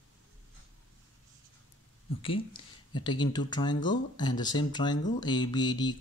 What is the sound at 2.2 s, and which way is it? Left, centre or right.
Speech, centre.